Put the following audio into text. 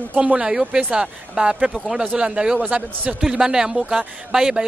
Nkombo na yo, pesa bapeuple congolais bazolanda yo, baza surtout libanda ya mboka, bayeba.